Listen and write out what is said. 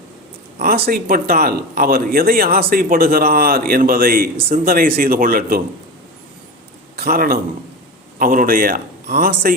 ஆசைப்பட்டால் அவர் எதை ஆசைப்படுகிறார் என்பதை சிந்தனை செய்து கொள்ளட்டும். காரணம், அவருடைய ஆசை.